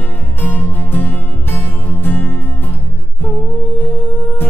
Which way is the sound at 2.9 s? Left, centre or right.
Left.